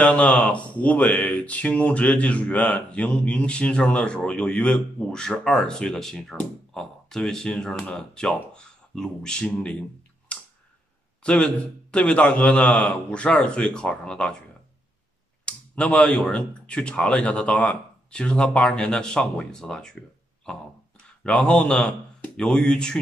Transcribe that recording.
呢，湖北轻工职业技术学院迎新生的时候，有一位52岁的新生啊，这位新生呢叫鲁新林。这位大哥呢，52岁考上了大学。那么有人去查了一下他档案，其实他80年代上过一次大学啊。然后呢，由于去。